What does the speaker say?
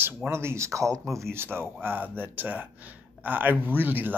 One of these cult movies, though, that I really